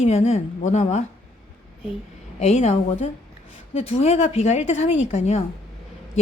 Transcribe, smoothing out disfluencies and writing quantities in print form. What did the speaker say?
면은 뭐 나와? A. A 나오거든? 근데 두 해가 B가 1대 3이니까요.